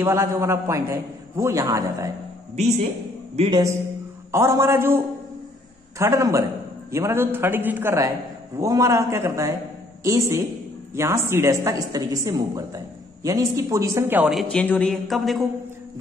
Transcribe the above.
वाला जो हमारा पॉइंट है वो यहां आ जाता है, बी से बी डैश। और हमारा जो थर्ड नंबर है, ये हमारा जो थर्ड एग्जिट कर रहा है वो हमारा क्या करता है, ए से यहां सी डैश तक इस तरीके से मूव करता है। यानी इसकी पोजीशन क्या हो रही है, चेंज हो रही है। कब देखो,